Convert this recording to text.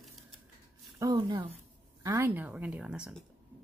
Oh no, I know what we're gonna do on this one.